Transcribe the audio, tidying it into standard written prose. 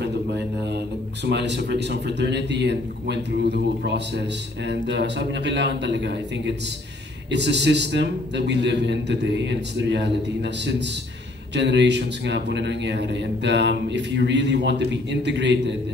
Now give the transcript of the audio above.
Friend of mine na nagsumali sa isang fraternity and went through the whole process. And sabi niya, kailangan talaga. I think it's a system that we live in today and it's the reality na since generations nga po na nangyayari. And if you really want to be integrated.